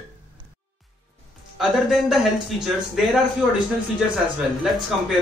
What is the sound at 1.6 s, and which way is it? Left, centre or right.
Speech, centre.